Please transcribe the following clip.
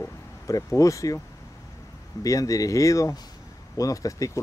Prepucio bien dirigido, unos testículos.